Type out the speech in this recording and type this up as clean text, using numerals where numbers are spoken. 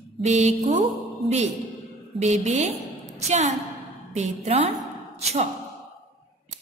2 એકુ 2, 2 2 4, 2 3 6.